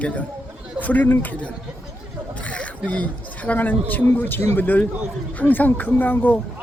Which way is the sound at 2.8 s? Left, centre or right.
Centre.